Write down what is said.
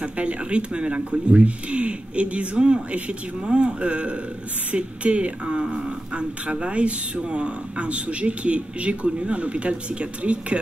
S'appelle Rythme et mélancolie. Oui. Et disons, effectivement, c'était un travail sur un sujet que j'ai connu en hôpital psychiatrique.